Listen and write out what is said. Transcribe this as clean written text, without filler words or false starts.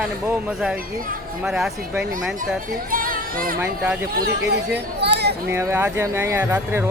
અને બહુ મજા આવી ગઈ. અમારે આશીષભાઈની માનતા હતી, તો માનતા આજે પૂરી કરી છે. અને હવે આજે અમે અહીંયા રાત્રે.